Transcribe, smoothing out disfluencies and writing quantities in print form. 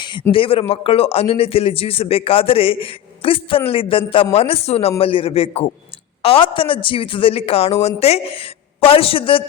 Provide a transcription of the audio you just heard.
ದೇವರ ಮಕ್ಕಳು ಅನ್ಯೋನ್ಯತೆಯಲ್ಲಿ ಜೀವಿಸಬೇಕಾದರೆ ಕ್ರಿಸ್ತನಲ್ಲಿದ್ದಂಥ ಮನಸ್ಸು ನಮ್ಮಲ್ಲಿರಬೇಕು. ಆತನ ಜೀವಿತದಲ್ಲಿ ಕಾಣುವಂತೆ ಪರಿಶುದ್ಧ.